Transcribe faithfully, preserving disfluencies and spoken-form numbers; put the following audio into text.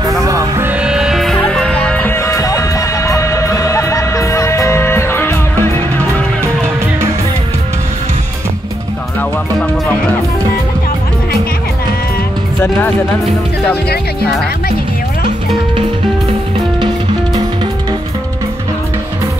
Còn lâu quá mới bắn cái bông rồi. Xin á, xin á, nó cho bao nhiêu? À. Nhiều lắm.